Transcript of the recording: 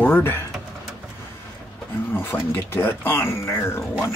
I don't know if I can get that on there one.